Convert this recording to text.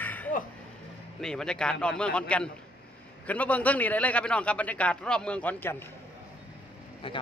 นี่บรรยากาศรอบเมืองขอนแก่น ขึ้นมาเบิ่งเทิงนี้ได้เลยครับพี่น้องครับ บรรยากาศรอบเมืองขอนแก่นนะครับ